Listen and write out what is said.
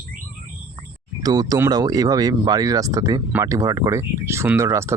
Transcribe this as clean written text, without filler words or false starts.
তো তোমরাও এভাবে বাড়ির রাস্তাতে মাটি ভরাট করে সুন্দর রাস্তা।